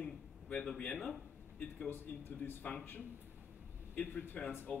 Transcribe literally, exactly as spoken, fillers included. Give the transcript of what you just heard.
Weather Vienna, it goes into this function. It returns.